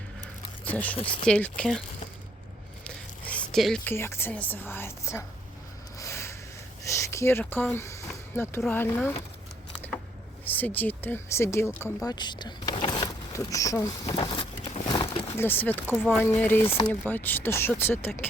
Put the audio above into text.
Це що, стільки? Стільки, як це називається? Шкірка натуральна. Сидіти, сиділка, бачите? Тут що? Для святкування різні, бачите, що це таке?